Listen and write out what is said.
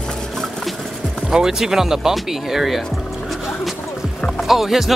Oh, it's even on the bumpy area. Oh, he has no.